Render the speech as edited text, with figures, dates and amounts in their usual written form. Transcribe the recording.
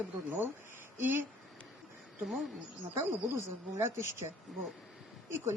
Брунол. І тому, напевно, буду замовляти ще, бо і